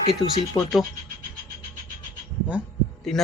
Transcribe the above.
Itong cellphone to. Oh, tingnan.